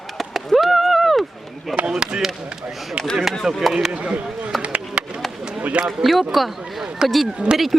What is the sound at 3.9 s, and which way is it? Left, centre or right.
Speech, right.